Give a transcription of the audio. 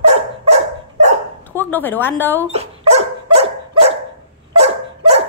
Thuốc đâu phải đồ ăn đâu.